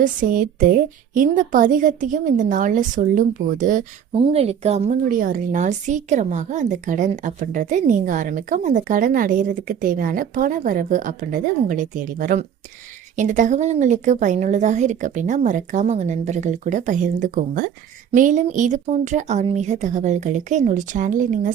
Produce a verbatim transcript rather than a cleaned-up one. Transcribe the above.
சேர்த்து இந்த பதிகத்தையும் இந்த நாளில் சொல்லும் போது உங்களுக்கு அம்மனுடைய அருளினால் சீக்கிரமாக அந்த கடன் அப்படின்றது நீங்க ஆரம்பிக்கும். அந்த கடன் அடையிறதுக்கு தேவையான பண வரவு அப்படின்றது உங்களை தேடி வரும். இந்த தகவல் உங்களுக்கு பயனுள்ளதாக இருக்குது அப்படின்னா மறக்காமல் உங்கள் நண்பர்கள் கூட பகிர்ந்துக்கோங்க. மேலும் இது போன்ற ஆன்மீக தகவல்களுக்கு என்னோடய சேனலை நீங்கள்